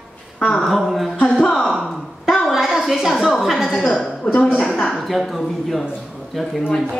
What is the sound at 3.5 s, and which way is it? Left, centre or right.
Speech, centre.